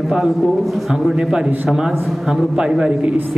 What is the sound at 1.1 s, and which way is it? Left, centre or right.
A man's voice, centre.